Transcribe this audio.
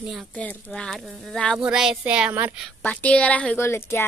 ধুনীয়াকে ৰা ভৰাই আছে। আমাৰ বাতি কাৰা হৈ গ'ল এতিয়া।